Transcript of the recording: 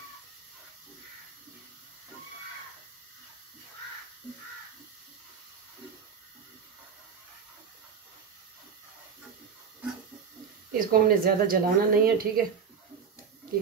इसको हमने ज़्यादा जलाना नहीं है, ठीक है।